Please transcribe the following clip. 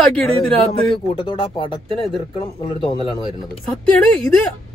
ഇതിനകത്ത്. കൂട്ടത്തോട് ആ പടത്തിനെ എതിർക്കണം എന്നുള്ളൊരു തോന്നലാണ് വരുന്നത്. സത്യമാണ് ഇത്.